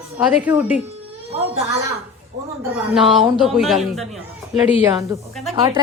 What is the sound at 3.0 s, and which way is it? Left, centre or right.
A man's voice, centre.